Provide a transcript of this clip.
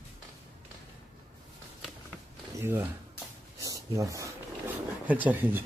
이거 혈전이죠.